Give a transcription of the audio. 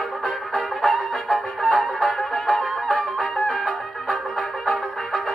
(no speech)